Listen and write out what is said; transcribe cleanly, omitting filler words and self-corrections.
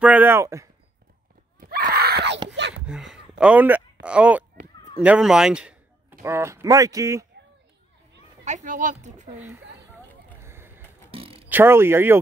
Spread out. Oh, no. Oh, never mind. Mikey. I fell off the tree. Charlie, are you